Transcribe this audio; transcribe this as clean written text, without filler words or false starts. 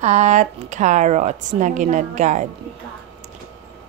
At carrots na ginadgad.